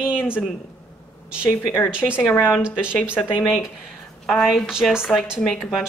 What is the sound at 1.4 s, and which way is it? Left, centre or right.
Speech, left.